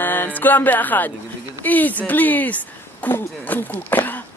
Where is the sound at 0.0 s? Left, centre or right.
Left.